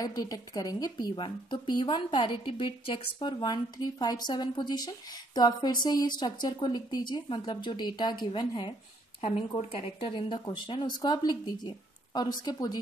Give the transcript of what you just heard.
Detect करेंगे P1। तो P1 parity bit checks for 1357 position. तो आप फिर से ये स्ट्रक्चर को लिख दीजिए, मतलब जो डेटा गिवन है Hamming code character in the question उसको आप लिख दीजिए और उसके पोजीशन।